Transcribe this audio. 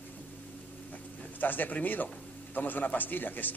Estás deprimido, tomas una pastilla, que es